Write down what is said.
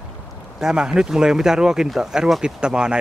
Tämä, nyt mulla ei ole mitään ruokittavaa.